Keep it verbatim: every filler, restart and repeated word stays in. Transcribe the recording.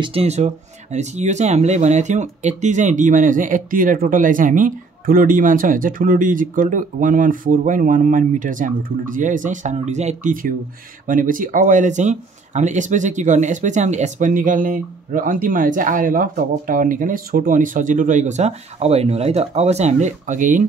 Distance हो। भनेपछि यो चाहिँ हामीले भनेको थियौँ यति चाहिँ डी मान्यो भने चाहिँ यतिलाई टोटललाई चाहिँ हामी ठुलो डी मान्छौँ भने चाहिँ ठुलो D is equal to one one four point one one meter चाहिँ हाम्रो ठुलो डी यो चाहिँ सानो डी चाहिँ यति थियो। भनेपछि अब यसले चाहिँ हामीले यसपछि चाहिँ के गर्ने, यसपछि हामीले एस पनि निकाल्ने र अन्तिममा चाहिँ R L of top of tower निकाल्ने, छोटो अनि सजिलो रहेको छ। अब हेर्नु होला है त। अब चाहिँ हामीले अगेन।